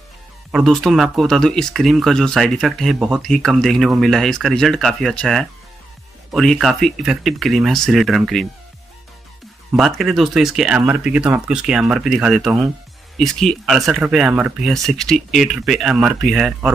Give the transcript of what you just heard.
और दोस्तों मैं आपको बता दूं, इस क्रीम का जो साइड इफेक्ट है बहुत ही कम देखने को मिला है। इसका रिजल्ट काफ़ी अच्छा है और ये काफ़ी इफेक्टिव क्रीम है श्रीडर्म क्रीम। बात करें दोस्तों इसके MRP की, तो मैं आपको इसकी MRP दिखा देता हूँ। इसकी 68 रुपये MRP है, 68 रुपये MRP है। और